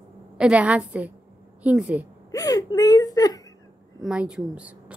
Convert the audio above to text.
এটা হাসছে, হিংসে। মাই ঝুমস।